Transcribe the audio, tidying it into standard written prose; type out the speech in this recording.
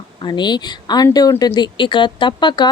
అని అంటూ ఉంటుంది. ఇక తప్పక.